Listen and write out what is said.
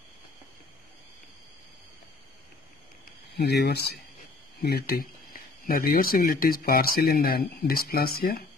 Reversibility. The reversibility is partial in the dysplasia.